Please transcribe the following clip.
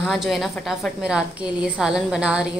यहाँ जो है ना फटाफट मैं रात के लिए सालन बना रही हूँ।